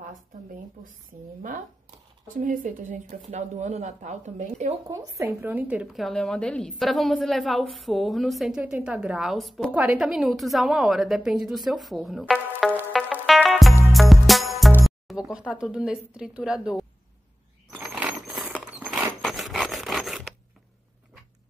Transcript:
Passo também por cima. Ótima receita, gente, para o final do ano, Natal também. Eu como sempre o ano inteiro, porque ela é uma delícia. Agora vamos levar ao forno 180 graus por 40 minutos a uma hora, depende do seu forno. Eu vou cortar tudo nesse triturador.